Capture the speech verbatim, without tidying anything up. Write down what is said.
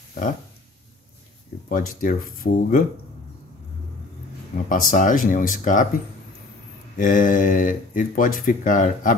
Tá? Ele pode ter fuga, uma passagem, né, um escape. É, ele pode ficar